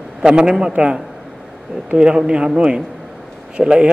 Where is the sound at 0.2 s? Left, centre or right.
Centre.